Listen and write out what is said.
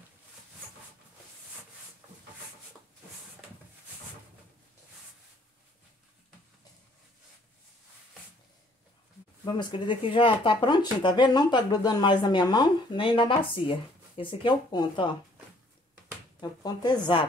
Bom, meus queridos, aqui já tá prontinho, tá vendo? Não tá grudando mais na minha mão, nem na bacia. Esse aqui é o ponto, ó. É o ponto exato.